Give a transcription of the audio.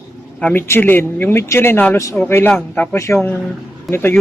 Michelin. Yung Michelin halos okay lang. Tapos yung nito.